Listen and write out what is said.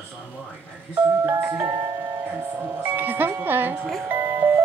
Online at history.ca and follow us on Facebook and Twitter.